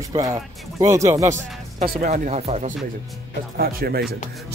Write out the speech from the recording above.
Better. Well done. That's amazing. I need a high five. That's amazing. That's actually amazing.